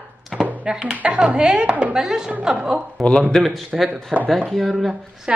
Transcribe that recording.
رح نفتحه هيك ونبلش نطبقه. والله ندمت، اشتهيت اتحداك يا رولا.